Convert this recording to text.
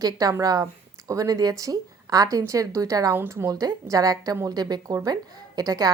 কেকটা আমরা ওভেনে দিয়েছি 8 ইঞ্চের দুইটা রাউন্ড মোল্ডে। যারা একটা মোল্ডে বেক করবেন এটাকে।